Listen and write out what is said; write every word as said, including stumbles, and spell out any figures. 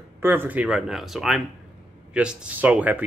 Perfectly right now. So I'm just so happy.